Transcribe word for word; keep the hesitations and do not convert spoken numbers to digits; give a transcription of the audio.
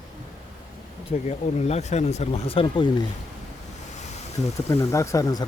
저기 오늘 낚시하는 사람 한 사람 보이네. 저 저편에 낚시하는 사람.